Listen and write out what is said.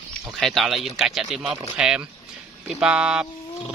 OK តោះឥឡូវយើងកាច់ចាក់ទៀតមកប្រខេមពីប៉ា។